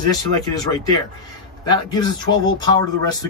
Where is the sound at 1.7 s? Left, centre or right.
Centre.